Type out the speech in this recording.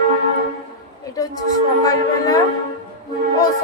এটা হচ্ছে সকালবেলা। ও।